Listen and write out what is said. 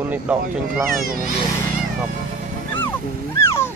នេះដកចេញខ្លះហើយក៏វាកប់។